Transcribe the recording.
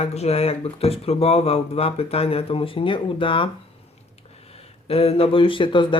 Także jakby ktoś próbował dwa pytania, to mu się nie uda. No bo już się to zdarzyło.